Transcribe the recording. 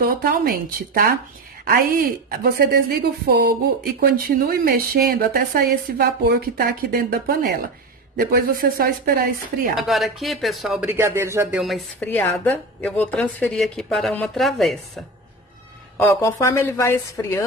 Totalmente, tá? Aí, você desliga o fogo e continue mexendo até sair esse vapor que tá aqui dentro da panela. Depois você só esperar esfriar. Agora aqui, pessoal, o brigadeiro já deu uma esfriada. Eu vou transferir aqui para uma travessa. Ó, conforme ele vai esfriando,